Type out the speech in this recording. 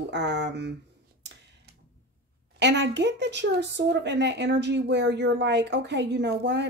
And I get that you're sort of in that energy where you're like, okay, you know what?